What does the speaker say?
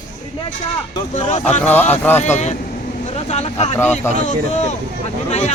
11 वाजता. 11 वाजता.